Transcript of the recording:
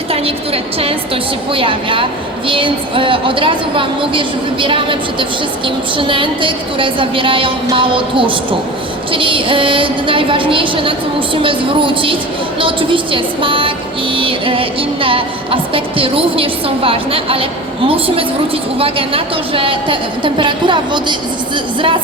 Pytanie, które często się pojawia, więc od razu Wam mówię, że wybieramy przede wszystkim przynęty, które zawierają mało tłuszczu. Czyli najważniejsze, na co musimy zwrócić, no oczywiście smak i inne aspekty również są ważne, ale musimy zwrócić uwagę na to, że temperatura wody wzrasta.